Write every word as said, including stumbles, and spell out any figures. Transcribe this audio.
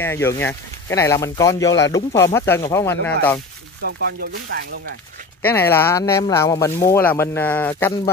Vườn nha. Cái này là mình con vô là đúng form hết trơn rồi phải không anh Toàn? Con con vô đúng tàn luôn rồi. Cái này là anh em nào mà mình mua là mình canh.